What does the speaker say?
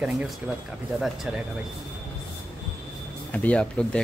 करेंगे, उसके बाद काफ़ी ज़्यादा अच्छा रहेगा भाई। अभी आप लोग देख।